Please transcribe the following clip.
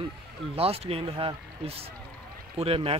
Last गेंद है इस पूरे मैच।